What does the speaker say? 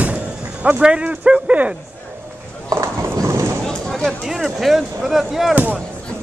Upgraded to 2 pins. I got the inner pins, but not the outer ones.